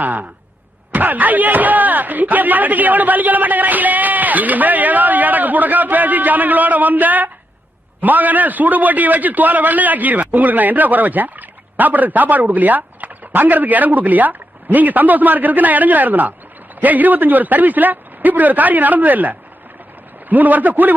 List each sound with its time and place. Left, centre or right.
0.0 s a man's voice: right